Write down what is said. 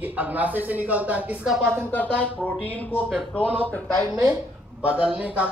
ये अग्नाशय से निकलता है। किसका पाचन करता है? प्रोटीन को पेप्टोन और पेप्टाइड में बदलने का।